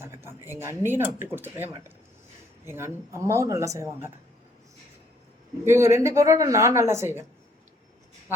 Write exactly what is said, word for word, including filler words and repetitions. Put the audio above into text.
சமைப்பாங்க. எங்கள் அண்ணியும் நான் விட்டு கொடுத்துக்கவே மாட்டேன். எங்கள் அண் அம்மாவும் நல்லா செய்வாங்க. இவங்க ரெண்டு பேரோட நான் நல்லா செய்வேன்.